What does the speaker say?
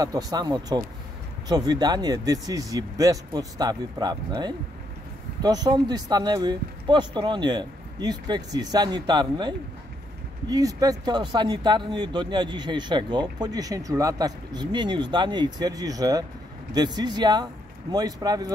To samo, co wydanie decyzji bez podstawy prawnej, to sądy stanęły po stronie inspekcji sanitarnej. Inspektor sanitarny do dnia dzisiejszego, po 10 latach, zmienił zdanie i twierdzi, że decyzja w mojej sprawie.